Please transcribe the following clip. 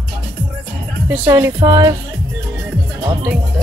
275. Nothing.